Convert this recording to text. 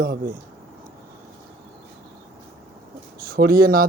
হবে। সরিয়ে না।